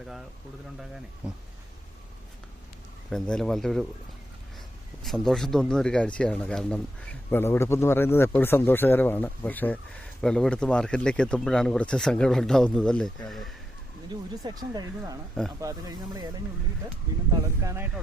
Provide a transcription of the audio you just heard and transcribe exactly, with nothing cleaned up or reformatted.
കൂടുതലുണ്ടാകാനേ. അപ്പോൾ എന്തായാലും വളരെ ഒരു സന്തോഷം തോന്നുന്ന ഒരു കാഴ്ചയാണ്. കാരണം വിളവെടുപ്പെന്ന് പറയുന്നത് എപ്പോഴും സന്തോഷകരമാണ്. പക്ഷേ വിളവെടുത്ത് മാർക്കറ്റിലേക്ക് എത്തുമ്പോഴാണ് കുറച്ച് സങ്കടം ഉണ്ടാവുന്നത്, അല്ലേ? ഇതിന്റെ ഒരു സെക്ഷൻ കഴിഞ്ഞതാണ്. അപ്പൊ അത് കഴിഞ്ഞ് നമ്മൾ ഇല ഞുള്ളിയിട്ട് വീണ്ടും തളിർക്കാനായിട്ട്.